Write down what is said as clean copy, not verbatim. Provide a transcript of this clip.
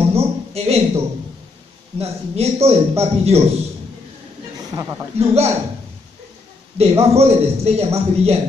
¿No? Evento, nacimiento del Papi Dios. Lugar, debajo de la estrella más brillante.